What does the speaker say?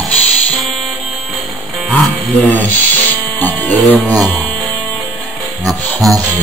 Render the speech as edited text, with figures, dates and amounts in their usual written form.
It was an honor and a privilege.